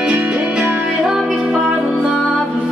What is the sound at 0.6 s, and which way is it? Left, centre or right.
Music, centre.